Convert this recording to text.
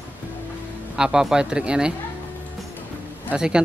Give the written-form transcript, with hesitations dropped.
Apa-apa triknya nih? Saksikan.